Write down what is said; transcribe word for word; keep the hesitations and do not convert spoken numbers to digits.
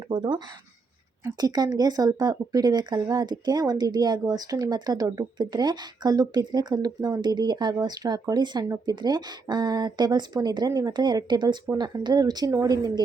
ಇರ್ಬೋದು. ಚಿಕನ್ಗೆ ಸ್ವಲ್ಪ ಉಪ್ಪಿಡಬೇಕಲ್ವ, ಅದಕ್ಕೆ ಒಂದು ಇಡಿ ಆಗುವಷ್ಟು ನಿಮ್ಮ ಹತ್ರ ದೊಡ್ಡ ಉಪ್ಪಿದ್ದರೆ, ಕಲ್ಲುಪ್ಪಿದ್ರೆ ಕಲ್ಲುಪ್ಪನ್ನ ಒಂದು ಇಡಿ ಆಗುವಷ್ಟು ಹಾಕ್ಕೊಳ್ಳಿ. ಸಣ್ಣ ಉಪ್ಪಿದ್ರೆ ಟೇಬಲ್ ಸ್ಪೂನ್ ಇದ್ದರೆ ನಿಮ್ಮ ಹತ್ರ ಎರಡು ಟೇಬಲ್ ಸ್ಪೂನ್, ಅಂದರೆ ರುಚಿ ನೋಡಿ ನಿಮಗೆ.